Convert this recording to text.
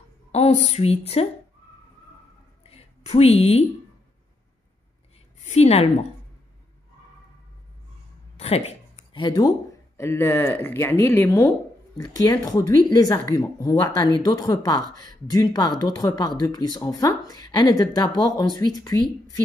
Ensuite, puis, finalement. Très bien. هادو يعني les mots qui introduisent les arguments. هو عطاني d'autre part, d'une part, d'autre part, de plus, enfin. أنا درت d'abord, ensuite, puis.